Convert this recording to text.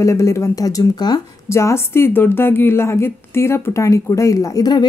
Available ಇರುವಂತಹ ಜುಮ್ಕಾ. ಜಾಸ್ತಿ ದೊಡ್ಡದಾಗಿಯೂ ಇಲ್ಲ, ಹಾಗೆ ತೀರಾ ಪುಟಾಣಿ ಕೂಡ ಇಲ್ಲ. ಇದರ.